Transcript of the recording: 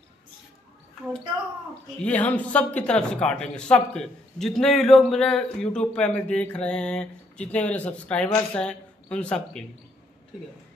Photo. ये हम सब की तरफ से काटेंगे, सबके, जितने भी लोग मेरे यूट्यूब पे हमें देख रहे हैं, जितने मेरे सब्सक्राइबर्स हैं, उन सब के लिए, ठीक है।